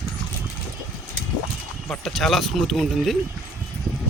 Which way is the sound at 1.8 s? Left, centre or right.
Centre.